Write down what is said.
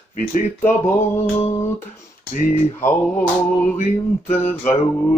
Vi tittar bort, vi har inte råd.